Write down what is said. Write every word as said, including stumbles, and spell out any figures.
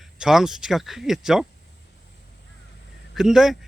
저항 수치가 크겠죠. 근데